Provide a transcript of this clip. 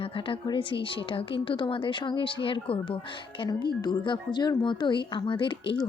কেনাকাটা করেছি সেটাও কিন্তু তোমাদের সঙ্গে শেয়ার করব। কেন কি দুর্গাপুজোর মতোই আমাদের এই।